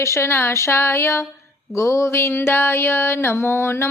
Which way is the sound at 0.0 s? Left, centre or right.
Left.